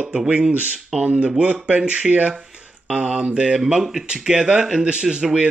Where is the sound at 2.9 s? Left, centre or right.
Right.